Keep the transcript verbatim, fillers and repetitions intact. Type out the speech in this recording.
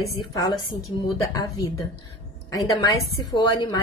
E falo assim que muda a vida. Ainda mais se for animais.